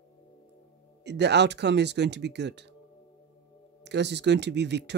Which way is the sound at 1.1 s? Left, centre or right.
Right.